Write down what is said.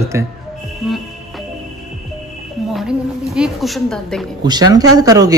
हैं। मारेंगे ना, एक कुशन डाल देंगे। कुशन क्या करोगे?